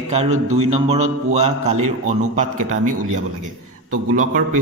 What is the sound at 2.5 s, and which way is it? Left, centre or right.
Speech, right.